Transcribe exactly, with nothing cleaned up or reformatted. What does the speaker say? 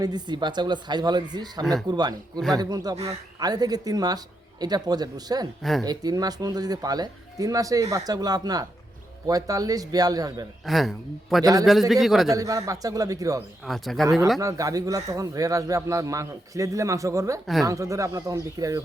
আমি দিচ্ছি বাচ্চাগুলো সাইজ ভালো দিচ্ছি, সামনে কুরবানি, কুরবানি পর্যন্ত আপনার আড়াই থেকে তিন মাস এটা প্রজেক্ট, বুঝছেন? হ্যাঁ। এই তিন মাস পর্যন্ত যদি পালে, তিন মাসে এই বাচ্চাগুলো আপনার পঁয়তাল্লিশ বিয়াল্লিশ আসবে। হ্যাঁ, পঁয়তাল্লিশ বিয়াল্লিশ বিক্রি করা যাবে। পঁয়তাল্লিশ মানে বাচ্চাগুলো বিক্রি হবে। আচ্ছা, গাভীগুলা? আপনার গাভীগুলা তখন রেট আসবে আপনার মাংস খিলে দিলে মাংস করবে, মাংস ধরে আপনার তখন বিক্রি আসবে।